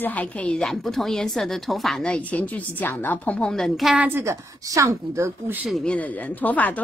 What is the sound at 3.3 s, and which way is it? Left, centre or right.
Speech, left.